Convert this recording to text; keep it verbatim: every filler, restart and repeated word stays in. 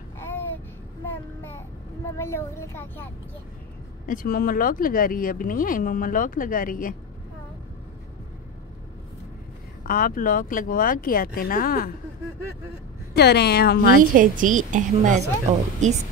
मम्मा मम्मा lock लगा के आती है। अच्छा, मम्मा लॉक लगा रही है, अभी नहीं आई, मम्मा लॉक लगा रही है। हाँ। आप लॉक लगवा के आते ना। जा रहे हैं हम। ये है जी अहमद और इस।